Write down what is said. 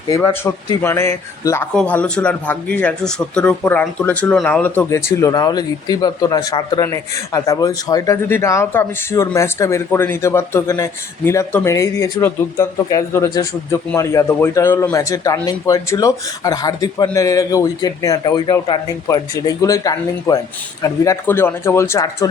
এবার সত্যি মানে লাকও ভালো ছিল, আর ভাগ্যিস 170-এর উপর রান তুলেছিল, না হলে তো গেছিলো, না হলে জিততেই পারতো না 7 রানে। আর তারপরে 6টা যদি না হতো আমি শিওর ম্যাচটা বের করে নিতে পারতো। এখানে মিলার তো মেরেই দিয়েছিল, দুর্দান্ত ক্যাচ ধরেছে সূর্যকুমার যাদব, ওইটাই হলো ম্যাচের টার্নিং পয়েন্ট ছিল। আর হার্দিক পান্ডিয়ার এর আগে উইকেট নেওয়াটা, ওইটাও টার্নিং পয়েন্ট ছিল, এইগুলোই টার্নিং পয়েন্ট। আর বিরাট কোহলি অনেকে বলছে 48।